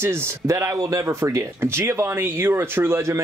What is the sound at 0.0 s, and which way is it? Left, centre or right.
Speech, right.